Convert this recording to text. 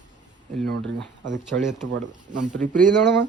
ಇಲ್ಲಿ ನೋಡ್ರಿ, ಅದಕ್ಕೆ ಚಳಿ ಎತ್ತಬಾರ್ದು. ನಮ್ಮ ಪ್ರೀ ಪ್ರೀ ನೋಡಮ್ಮ.